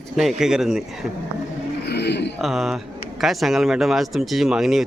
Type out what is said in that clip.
नाही, काही गरज नाही. काय सांगाल मॅडम, आज तुमची जी मागणी होती?